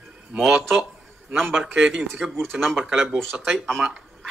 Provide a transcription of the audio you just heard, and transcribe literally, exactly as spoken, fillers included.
Mooto nambarkeedii inta ka guurtay nambar kale buufsatay ama.